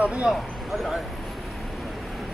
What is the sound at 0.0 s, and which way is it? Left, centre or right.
Speech, right.